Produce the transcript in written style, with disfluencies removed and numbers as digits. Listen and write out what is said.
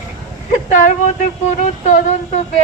তার মধ্যে কোনো তদন্ত।